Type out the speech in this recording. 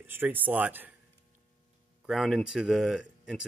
Straight slot, ground into the